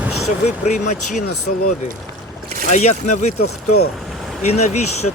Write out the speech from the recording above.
Що ви приймачі насолоди. А як не ви, то хто? І навіщо?